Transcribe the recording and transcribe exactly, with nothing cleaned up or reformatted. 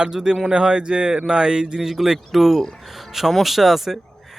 আর যদি মনে হয় যে না, এই জিনিসগুলো একটু সমস্যা আছে।